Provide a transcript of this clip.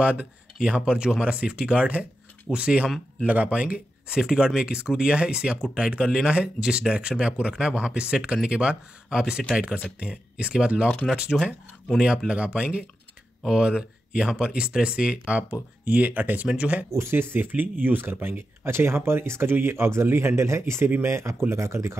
बाद यहाँ पर जो हमारा सेफ्टी गार्ड है उसे हम लगा पाएंगे। सेफ्टी गार्ड में एक स्क्रू दिया है, इसे आपको टाइट कर लेना है। जिस डायरेक्शन में आपको रखना है वहाँ पे सेट करने के बाद आप इसे टाइट कर सकते हैं। इसके बाद लॉक नट्स जो हैं उन्हें आप लगा पाएंगे और यहाँ पर इस तरह से आप ये अटैचमेंट जो है उसे सेफली यूज़ कर पाएंगे। अच्छा, यहाँ पर इसका जो ये ऑक्सिलरी हैंडल है इसे भी मैं आपको लगा कर दिखा।